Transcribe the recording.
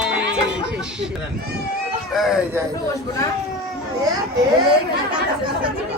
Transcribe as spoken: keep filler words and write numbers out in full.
এই।